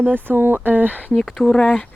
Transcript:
One są niektóre.